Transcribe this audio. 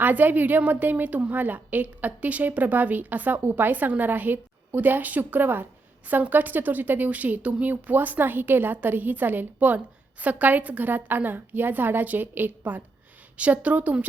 आज या व्हिडिओमध्ये मी तुम्हाला एक अतिशय प्रभावी असा उपाय सांगणार आहे. उद्या शुक्रवार संकट चतुर्थीच्या दिवशी तुम्ही उपवास नाही केला तरीही चालेल, पण सकाळीच घरात आणा या झाडाचे एक पान. शत्रू तुमच्या.